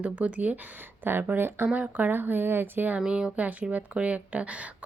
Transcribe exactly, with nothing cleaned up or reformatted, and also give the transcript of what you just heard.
দুব্বো দিয়ে তারপরে আমার করা হয়ে গেছে। আমি ওকে আশীর্বাদ করে একটা।